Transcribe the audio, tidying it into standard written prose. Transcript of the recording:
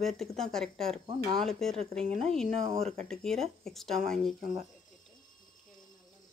பேர்த்துக்கு தான் கரெக்டாக இருக்கும். 4 பேர் இருக்கிறீங்கன்னா இன்னும் ஒரு கட்டு கீரை எக்ஸ்ட்ரா வாங்கிக்கோங்க.